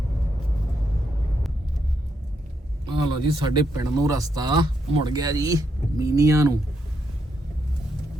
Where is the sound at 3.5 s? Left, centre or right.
Centre.